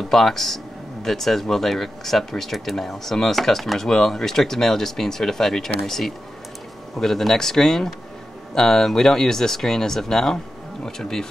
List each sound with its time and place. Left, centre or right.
0.1 s speech: centre